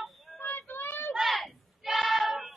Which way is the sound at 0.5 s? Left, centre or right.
Left.